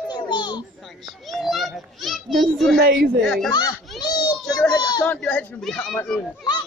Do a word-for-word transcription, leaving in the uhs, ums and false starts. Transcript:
Thanks. This is amazing. Yeah, I can, yeah. Should I do a head? I can't do a headspin with your hat, I might ruin it.